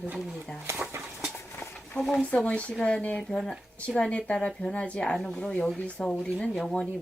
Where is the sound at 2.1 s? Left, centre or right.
Left.